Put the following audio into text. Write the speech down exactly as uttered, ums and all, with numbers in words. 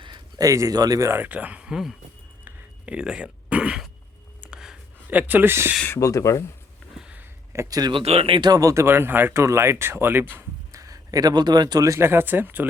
এই যে অলিভের আরেকটা, হুম, এই যে দেখেন একচল্লিশ বলতে পারেন, একচল্লিশ বলতে পারেন, এটাও বলতে পারেন। আর একটু লাইট অলিভ, এটা বলতে পারেন চল্লিশ লেখা আছে, চল্লিশ।